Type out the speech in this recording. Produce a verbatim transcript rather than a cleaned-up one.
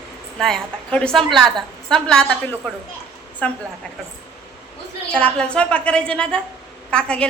नाही आता खडू संपला, आता संपला, आता पिल्लू खडू संपला आता खडू. चला, आपल्याला स्वयंपाक करायचे ना आता. काका गेले.